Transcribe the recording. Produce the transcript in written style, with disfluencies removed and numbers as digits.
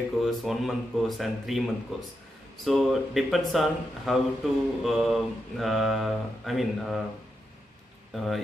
Course, 1 month course and 3 month course. So depends on how to I mean.